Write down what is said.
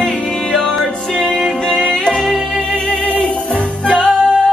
RTV.